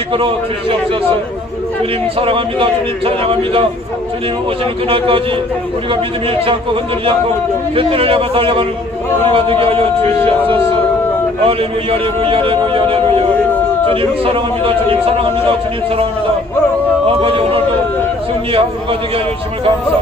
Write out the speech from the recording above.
이끌어 주시옵소서. 주님 사랑합니다. 주님 찬양합니다. 주님 오시는 그날까지 우리가 믿음 잃지 않고 흔들리지 않고 곁들을 향해 달려가는 우리가 되게 하여 주시옵소서. 할렐루야, 할렐루야, 할렐루야, 할렐루야. 주님 사랑합니다. 주님 사랑합니다. 주님 사랑합니다. 아버지, 오늘도 승리의 하루가 되게 하여 주심을 감사합니다.